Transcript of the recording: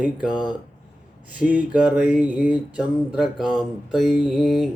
சீகரைஹி சந்திரகாந்தைஹி.